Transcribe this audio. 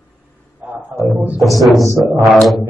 This is